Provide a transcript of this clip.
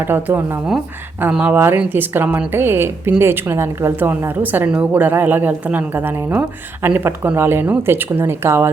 అవుతూ ఉన్నాము. మా వారిని తీసుకురమ్మంటే పిండి వేయించుకునే దానికి వెళ్తూ ఉన్నారు. సరే నువ్వు కూడా రా, ఎలాగ వెళ్తున్నాను కదా నేను, అన్ని పట్టుకొని రాలేను, తెచ్చుకుందో నీకు కావాలి.